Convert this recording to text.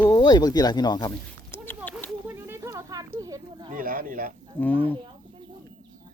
อ้ยบางทีละพี่น้องครับนี่ ผู้นี้บอกคุณครูเพิ่นอยู่ในโทรทัศน์คือเห็นเพิ่น นี่ละนี่ละ อืม